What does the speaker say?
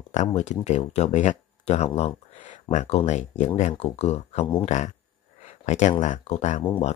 89 triệu cho BH, cho Hồng Loan, mà cô này vẫn đang cù cưa không muốn trả. Phải chăng là cô ta muốn bỏ?